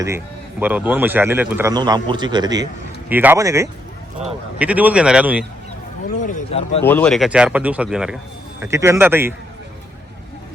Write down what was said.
खरेदी. बरोबर, दोन म्हशी आलेल्या आहेत मित्रांनो, नामपूरची खरेदी. ही गाभण आहे काही? किती दिवस घेणार आहे अजून ही? कोलवर आहे का? 4-5 दिवसात घेणार का? आणि किती यंदा आता ही?